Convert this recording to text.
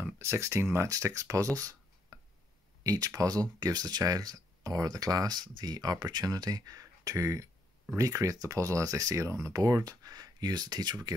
16 Matchstix puzzles. Each puzzle gives the child or the class the opportunity to recreate the puzzle as they see it on the board, use the teacher will give.